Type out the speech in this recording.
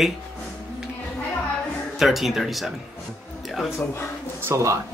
1337. Yeah. That's a lot. It's a lot.